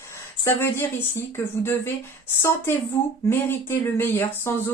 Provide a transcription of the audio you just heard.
Ça veut dire ici que vous devez, sentez-vous mériter le meilleur sans